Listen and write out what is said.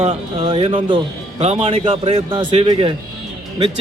ಏನೊಂದು ಪ್ರಾಮಾಣಿಕ ಪ್ರಯತ್ನ ಸೇವೆಗೆ ಮೆಚ್ಚಿ.